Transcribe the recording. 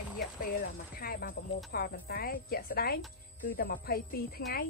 រយៈពេលមួយខែបានប្រមូលផលប៉ុន្តែជាក់ស្ដែងគឺតែ22ថ្ងៃ។